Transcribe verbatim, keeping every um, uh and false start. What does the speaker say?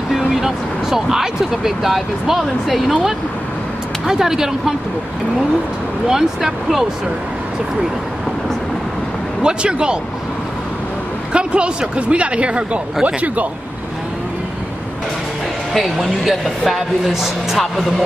Do, you know? So I took a big dive as well and say, you know what? I gotta get uncomfortable. I moved one step closer to freedom. What's your goal? Come closer, because we gotta hear her goal. Okay. What's your goal? Hey, when you get the fabulous top of the morning.